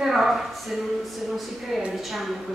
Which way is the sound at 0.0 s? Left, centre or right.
Centre.